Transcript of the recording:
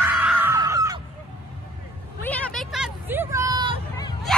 We hit a big fat zero!